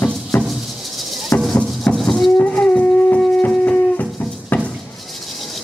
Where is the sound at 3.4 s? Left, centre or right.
Left.